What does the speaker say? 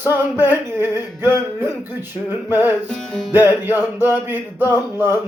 Beni gönlün küçülmez, deryanda bir damla.